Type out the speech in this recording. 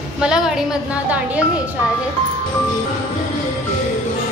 मला गाडीमधनं दांडिया घ्यायच्या आहेत.